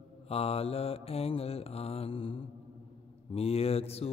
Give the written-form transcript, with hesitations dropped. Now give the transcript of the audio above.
Alle Engel an, mir zu.